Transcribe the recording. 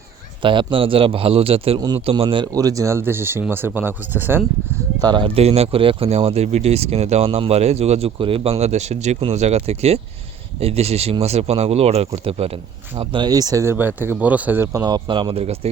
তাই আপনারা যারা ভালো জাতের উন্নত মানের অরিজিনাল দেশি শিং মাছের পোনা খুঁজতেছেন, তারা আর দেরি না করে এখনই আমাদের ভিডিও স্ক্রিনে দেওয়া নাম্বারে যোগাযোগ করে বাংলাদেশের যে কোনো জায়গা থেকে এই দেশি শিং মাছের পোনাগুলো অর্ডার করতে পারেন। আপনারা এই সাইজের বাইরে থেকে বড় সাইজের পোনাও আপনারা আমাদের কাছ থেকে।